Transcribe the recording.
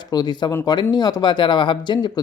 প্রতিস্থাপন করেননি অথবা যারা ভাবছেন যে।